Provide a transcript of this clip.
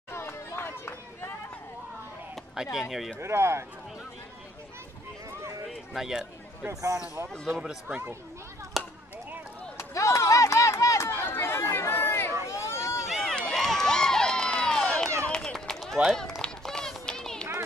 I can't hear you. Good eye. Not yet. Go, Connor. A little bit of sprinkle. Go, run, run, run! What?